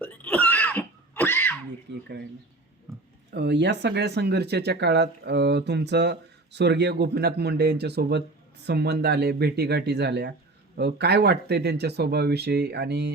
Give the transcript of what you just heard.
एक एक राहिलं. या सगळ्या संघर्षाच्या काळात तुमचं स्वर्गीय गोपीनाथ मुंडे यांच्यासोबत संबंध आले, भेटीगाठी झाल्या. काय वाटतंय त्यांच्या स्वभावाविषयी आणि?